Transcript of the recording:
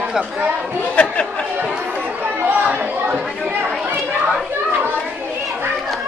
Cup.